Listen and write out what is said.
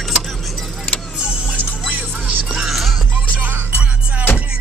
Too much charisma. Mojo, prime time.